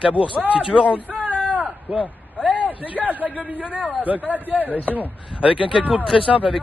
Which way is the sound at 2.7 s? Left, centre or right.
Left.